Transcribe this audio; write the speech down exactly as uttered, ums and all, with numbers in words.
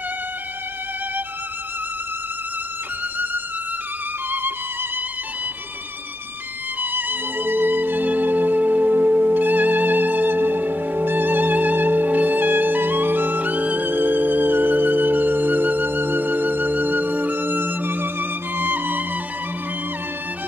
(no speech)